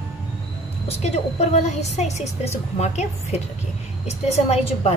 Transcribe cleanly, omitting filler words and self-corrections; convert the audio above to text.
उसके जो ऊपर वाला हिस्सा है इसे इस तरह से घुमा के फिर रखिए। इस तरह से हमारी जो